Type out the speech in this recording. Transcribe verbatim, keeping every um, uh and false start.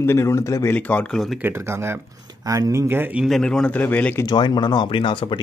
இந்த நிறுவனத்தில் வேலைக்கு ஆட்கள் வந்து கேட்டிருக்காங்க. அண்ட் நீங்கள் இந்த நிறுவனத்தில் வேலைக்கு ஜாயின் பண்ணணும் அப்படின்னு ஆசைப்பட்டீங்க.